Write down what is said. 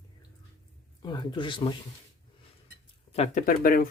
Ой, дуже смачно. Так, тепер беремо.